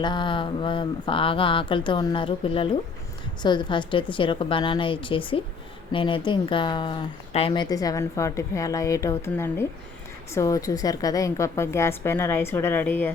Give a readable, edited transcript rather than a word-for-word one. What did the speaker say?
బాగా ఆకలితో ఉన్నారు పిల్లలు. సో ఫస్ట్ అయితే చెరొక బనానా ఇచ్చేసి నేనైతే ఇంకా టైం అయితే 7:45 అలా 8 అవుతుందండి. సో చూసారు కదా, ఇంకా గ్యాస్ పైన రైస్ కూడా రెడీ.